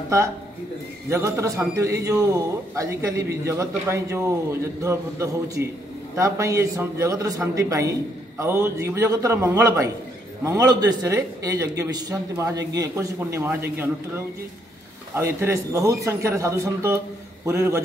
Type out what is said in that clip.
ଜଗତର ଶାନ୍ତି, ଏଇ ଯେଉଁ ଆଜିକାଲି ଜଗତ ପାଇଁ ଯେଉଁ ଯୁଦ୍ଧ ଫୁଦ୍ଧ ହେଉଛି, ତା ପାଇଁ ଏ ଜଗତର ଶାନ୍ତି ପାଇଁ ଆଉ ଜୀବଜଗତର ମଙ୍ଗଳ ପାଇଁ, ମଙ୍ଗଳ ଉଦ୍ଦେଶ୍ୟରେ ଏ ଯଜ୍ଞ ବିଶ୍ୱଶାନ୍ତି ମହାଯଜ୍ଞ 21 କୁଣ୍ଡି ମହାଯଜ୍ଞ ଅନୁଷ୍ଠିତ ହେଉଛି। ଆଉ ଏଥିରେ ବହୁତ ସଂଖ୍ୟାରେ ସାଧୁସନ୍ଥ ପୁରୀରୁ।